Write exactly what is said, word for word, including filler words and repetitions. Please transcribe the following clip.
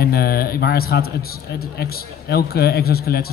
En, uh, maar het gaat, het, het ex, elke exoskelet.